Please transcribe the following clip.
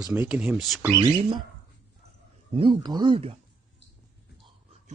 Was making him scream? New bird.